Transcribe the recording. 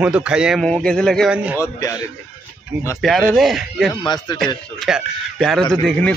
तो खाए हैं मोमो, कैसे लगे भाई? बहुत प्यारे थे, प्यारे थे ये, मस्त टेस्ट। प्यारे तो देखने।